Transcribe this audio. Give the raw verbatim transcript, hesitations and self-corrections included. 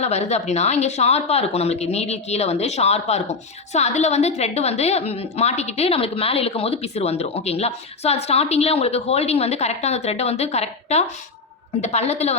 வருது அப்படின்னா இங்கே ஷார்ப்பாக இருக்கும். நம்மளுக்கு நீடில் கீழே வந்து ஷார்ப்பாக இருக்கும். ஸோ அதில் வந்து த்ரெட்டு வந்து ம், மாட்டிக்கிட்டு நம்மளுக்கு மேலே இழுக்கும் போது பிசுறு வந்துடும், ஓகேங்களா? ஸோ அது ஸ்டார்டிங்கில் உங்களுக்கு ஹோல்டிங் வந்து கரெக்டாக அந்த த்ரெட்டை வந்து கரெக்டாக இந்த பள்ளத்தில்.